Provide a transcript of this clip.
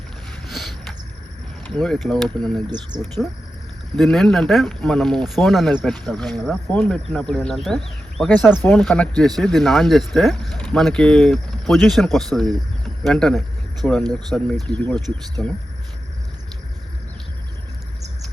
ఇట్లా ఓపెన్ అనేది చేసుకోవచ్చు. దీన్ని ఏంటంటే మనము ఫోన్ అనేది పెడతాం కదా, ఫోన్ పెట్టినప్పుడు ఏంటంటే ఒకేసారి ఫోన్ కనెక్ట్ చేసి దీన్ని ఆన్ చేస్తే మనకి పొజిషన్కి వస్తుంది ఇది వెంటనే. చూడండి ఒకసారి మీకు ఇది కూడా చూపిస్తాను.